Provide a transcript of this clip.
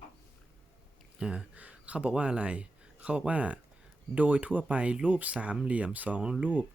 เขาบอกว่าอะไร เขาบอกว่า โดยทั่วไปรูปสามเหลี่ยมสองรูป